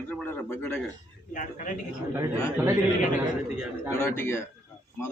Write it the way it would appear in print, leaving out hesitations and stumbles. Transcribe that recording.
ಮಾಡ್ಯಾರ ಬಗ್ಗಡೆಗ ಕಡಾಟಿಗೆ.